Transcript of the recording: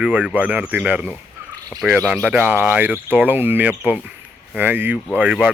വഴിപാട് നടത്തിയിട്ടുണ്ടായിരുന്നു. അപ്പോൾ ഏതാണ്ട് ഒരു 1000-ഓളം ഉണ്ണിയപ്പം ഈ വഴിപാട്.